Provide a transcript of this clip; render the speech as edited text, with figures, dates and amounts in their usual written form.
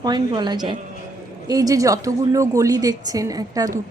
Point বলা যায়। এই যে যতগুলো গলি দেখছেন, একটা দুটো।